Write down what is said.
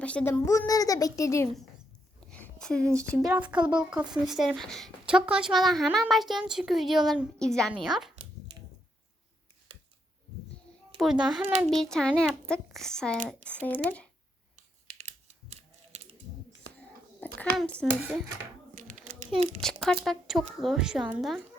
Başladım. Bunları da bekledim. Sizin için biraz kalabalık olsun isterim. Çok konuşmadan hemen başlayalım çünkü videolarım izlenmiyor. Buradan hemen bir tane yaptık sayılır. Bakar mısınız ya? Şimdi çıkartmak çok zor şu anda.